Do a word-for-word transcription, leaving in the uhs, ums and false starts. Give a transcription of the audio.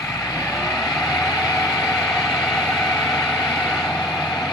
(no speech)